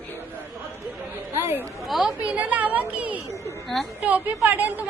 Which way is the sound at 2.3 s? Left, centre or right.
Right.